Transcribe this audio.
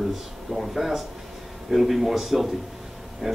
Is going fast, it'll be more silty. And